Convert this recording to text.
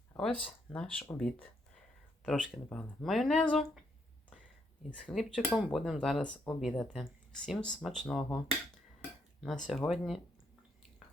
Ось наш обід. Трошки додали майонезу. І з хлібчиком будемо зараз обідати. Всім смачного! На сьогодні.